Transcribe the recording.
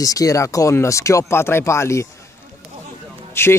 Si schiera con Schioppa tra i pali.